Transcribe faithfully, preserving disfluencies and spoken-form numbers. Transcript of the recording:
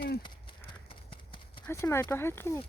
하지마, 또 할퀴니까.